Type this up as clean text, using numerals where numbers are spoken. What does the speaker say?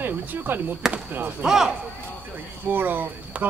宇宙間に持ってくってのは。もう。